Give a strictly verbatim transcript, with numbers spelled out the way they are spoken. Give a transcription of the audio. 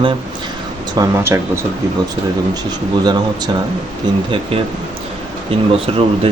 ছয় মাস, এক বছর, দুই বছর এরকম শিশু বোঝানো হচ্ছে না, তিন থেকে তিন বছরের ঊর্ধ্বে।